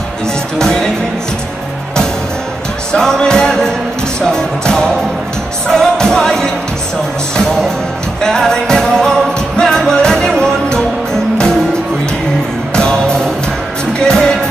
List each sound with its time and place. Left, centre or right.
2.9 s music: centre
12.7 s music: centre